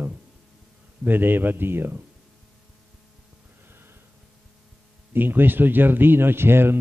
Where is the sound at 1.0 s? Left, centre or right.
Right.